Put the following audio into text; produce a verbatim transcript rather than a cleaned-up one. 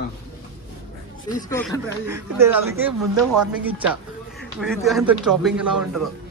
నేను అందుకే ముందే వార్నింగ్ ఇచ్చా, వినీత్ అంత షాపింగ్ ఎలా ఉంటుందో.